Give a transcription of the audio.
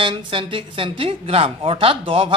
চেণ্টিগ্ৰাম, অৰ্থাৎ 10।